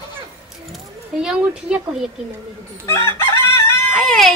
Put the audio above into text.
ये अंगूठिया कहिए कि ना मेरे दीदी? अरे।